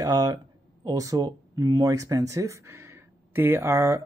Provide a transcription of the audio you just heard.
Are also more expensive. They are